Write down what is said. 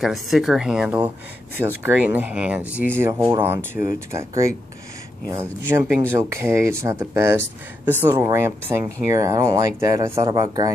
Got a thicker handle, feels great in the hand, it's easy to hold on to, it's got great, you know, the jimping's okay, it's not the best. This little ramp thing here, I don't like that. I thought about grinding.